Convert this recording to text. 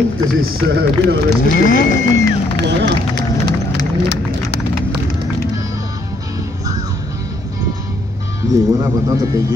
Punkti, siis mina oleks kõik. Nii, mõlemad natuke.